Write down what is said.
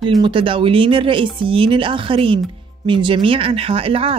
للمتداولين الرئيسيين الآخرين من جميع أنحاء العالم.